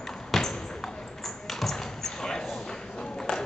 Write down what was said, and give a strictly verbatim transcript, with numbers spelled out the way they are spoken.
Yes.